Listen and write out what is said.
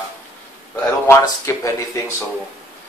But I don't want to skip anything, so.